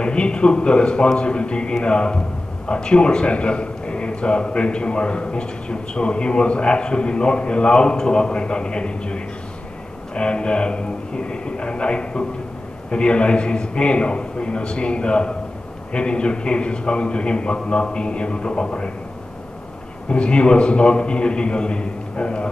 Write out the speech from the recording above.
He took the responsibility in a tumor center. It's a brain tumor institute. So he was actually not allowed to operate on head injury. And I could realize his pain of seeing the head injury cases coming to him but not being able to operate, because he was not legally.